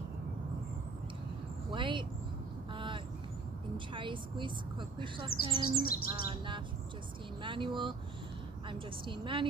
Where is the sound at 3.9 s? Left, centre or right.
Centre.